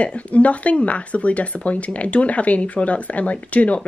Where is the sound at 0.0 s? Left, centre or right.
Left.